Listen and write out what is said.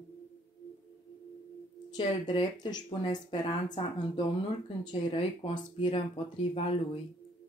Cel drept își pune speranța în Domnul când cei răi conspiră împotriva lui.